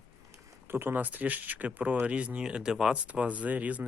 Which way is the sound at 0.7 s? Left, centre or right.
Right.